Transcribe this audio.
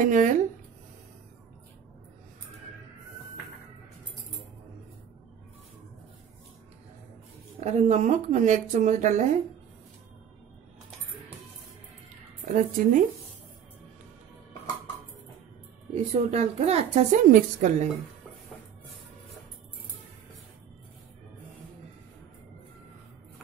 Oil और नमक मैंने 1 चम्मच डाला है और चीनी, ये सब डालकर अच्छा से मिक्स कर लेंगे।